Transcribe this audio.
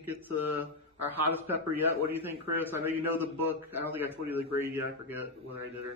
It's our hottest pepper yet. What do you think, Chris? I know you know the book. I don't think I told you the grade yet. I forget whether I did or